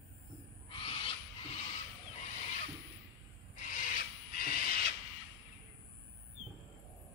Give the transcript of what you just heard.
(no speech)